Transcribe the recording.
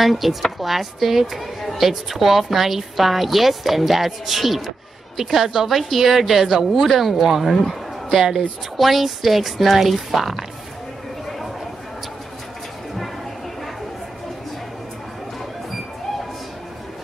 It's plastic. It's $12.95. Yes, and that's cheap. Because over here there's a wooden one that is $26.95.